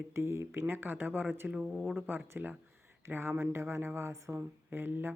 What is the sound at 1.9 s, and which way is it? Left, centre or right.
Speech, right.